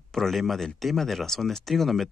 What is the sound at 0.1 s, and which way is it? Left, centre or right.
Speech, centre.